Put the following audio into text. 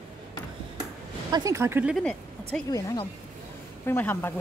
I think I could live in it. I'll take you in, hang on. Bring my handbag with.